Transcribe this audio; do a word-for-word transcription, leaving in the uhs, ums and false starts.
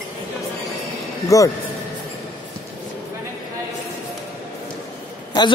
Good. As